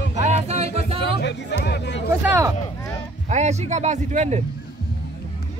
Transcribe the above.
Haya, sawa, iko sawa? Iko sawa? Haya, shika basi twende.